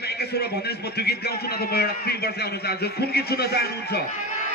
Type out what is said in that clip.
एकै स्वरमा भनिदिनुहोस्, म त्यो गीत गाउँछु न त म एउटा फ्री भर्स गाउन चाहन्छु। कुन गीत सुन्न चाहनुहुन्छ?